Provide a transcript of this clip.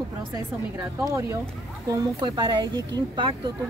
Proceso migratorio, cómo fue para ella y qué impacto tuvo.